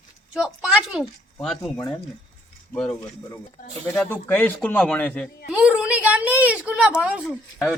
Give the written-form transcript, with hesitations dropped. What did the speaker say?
જો, પાંચમું. પાંચમું ભણે એમ ને? બરોબર. તો બેટા, તું કઈ સ્કૂલમાં ભણે છે? હું રૂની ગામની સ્કૂલમાં ભણું છું. હવે.